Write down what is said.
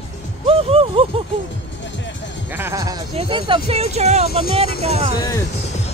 This is the future of America. This is.